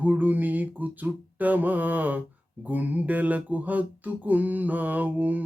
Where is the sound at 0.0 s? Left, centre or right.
Right.